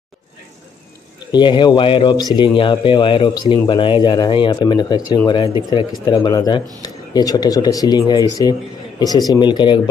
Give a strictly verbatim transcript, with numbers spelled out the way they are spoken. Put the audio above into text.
यह है wire of ceiling. यहाँ पे wire of ceiling बनाया जा रहा है, यहाँ पे मैन्युफैक्चरिंग हो रहा है। देखते रहे किस तरह बनाता है। ये छोटे छोटे सीलिंग है, इसे इसी से मिलकर एक।